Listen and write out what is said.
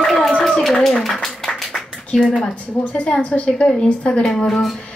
세세한 소식을 기획을 마치고 세세한 소식을 인스타그램으로.